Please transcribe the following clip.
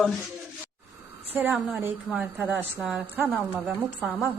Selamünaleyküm arkadaşlar. Kanalıma ve mutfağıma.